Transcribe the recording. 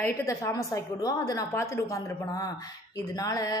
ஐட்டத்தை ஃபேமஸ் ஆக்கி விடுவான். அதை நான் பார்த்துட்டு உட்காந்துருப்பேனா? இதனால.